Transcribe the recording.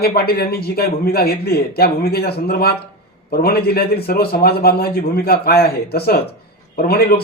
पाटील यांनी जी काही भूमिका घेतली आहे, त्या भूमिकेच्या संदर्भात परभणी जिल्ह्यातील सर्व समाज बांधवांची भूमिका काय आहे, तसंच परभणी लोक